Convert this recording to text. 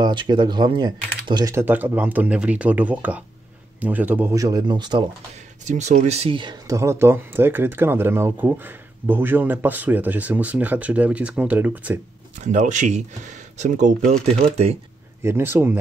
Háčky, tak hlavně to řešte tak, aby vám to nevlítlo do voka. Mně už se to bohužel jednou stalo. S tím souvisí tohleto, to je krytka na dremelku, bohužel nepasuje, takže si musím nechat 3D vytisknout redukci. Další jsem koupil tyhle ty, jedny jsou